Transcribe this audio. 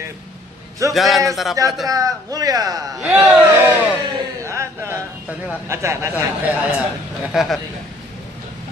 Sukses Jalan Tentara Sejahtera Mulia. Ada. Acan, acan. Ya.